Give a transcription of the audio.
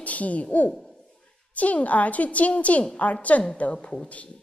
体悟，进而去精进而证得菩提。